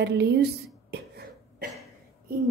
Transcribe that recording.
Lives in.